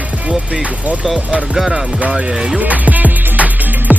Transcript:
Kopīgu foto ar garām gājēju.